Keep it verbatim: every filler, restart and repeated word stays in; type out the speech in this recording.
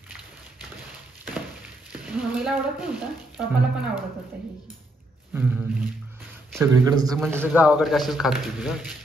मम्मीला आवडत नव्हता, पप्पाला पण आवडत होतं हे. हम्म. सगळीकडेच म्हणजे गावाकडे असेच खात होते का?